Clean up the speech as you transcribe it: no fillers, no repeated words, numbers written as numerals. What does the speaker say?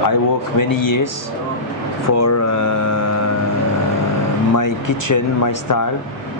I work many years for my kitchen, my style.